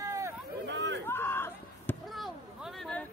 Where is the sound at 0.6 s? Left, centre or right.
Right.